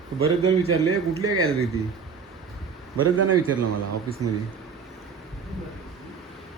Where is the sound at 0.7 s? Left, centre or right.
Right.